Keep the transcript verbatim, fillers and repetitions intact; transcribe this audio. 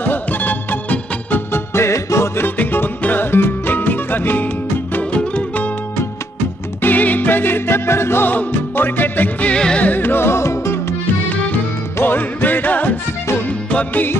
De poderte encontrar en mi camino y pedirte perdón porque te quiero. Volverás junto a mí.